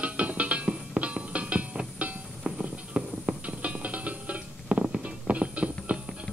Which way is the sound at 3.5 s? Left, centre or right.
Right.